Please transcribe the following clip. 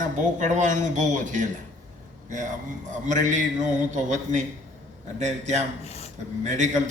બહુ કડવા અનુભવો થયેલા કે અમરેલીનો હું તો વતની અને ત્યાં મેડિકલ.